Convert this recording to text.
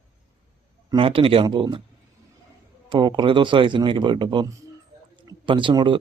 മാറ്റിനിക്കാണ് പോകുന്നത്. അപ്പോൾ കുറേ ദിവസമായി സിനിമയ്ക്ക് പോയിട്ട്. അപ്പോൾ പനച്ചമൂട്